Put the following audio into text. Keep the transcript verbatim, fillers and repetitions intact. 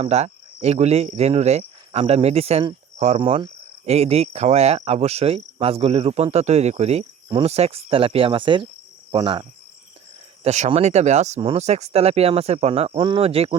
আমরা এগুলি রেণুরে আমরা মেডিসিন, হরমোন এই দিক খাওয়ায়া অবশ্যই মাছগুলির রূপান্তর তৈরি করি মনোসেক্স তেলাপিয়া মাছের পোনা। তা সম্মানিত ব্যাস, মনোসেক্স তেলাপিয়া মাছের পোনা অন্য যে কোনো।